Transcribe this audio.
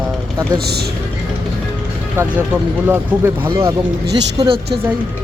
তাদের কার্যক্রমগুলো খুবই ভালো এবং বিশেষ করে হচ্ছে যাই।